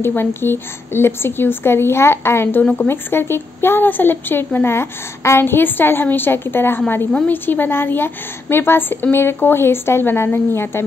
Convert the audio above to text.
1 की lipstick use करी है एंड दोनों को मिक्स करके एक प्यारा सा लिप शेड बनाया। And hair style हमेशा की तरह हमारी मम्मी जी बना रही है। मेरे को हेयर स्टाइल बनाना नहीं आता है।